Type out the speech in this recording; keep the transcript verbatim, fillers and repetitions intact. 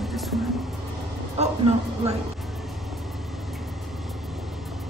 This one. Oh no, light.